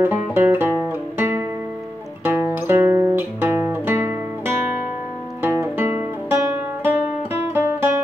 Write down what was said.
(no speech)